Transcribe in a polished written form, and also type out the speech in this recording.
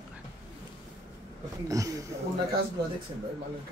ওনার কাজগুলো দেখছেন ভাই, মালের।